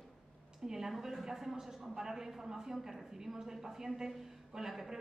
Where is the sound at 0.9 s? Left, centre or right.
Centre.